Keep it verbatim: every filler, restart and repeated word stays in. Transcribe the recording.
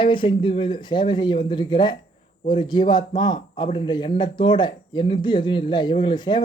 சேவை செஞ்சு சேவை செய்ய வந்திருக்கிற ஒரு ஜீவாத்மா அப்படின்ற எண்ணத்தோட, என்னது எதுவும் இல்லை, இவங்களுக்கு சேவை.